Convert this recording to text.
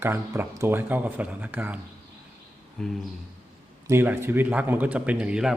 การปรับตัวให้เข้ากับสถานการณ์ นี่แหละชีวิตรักมันก็จะเป็นอย่างนี้แหละ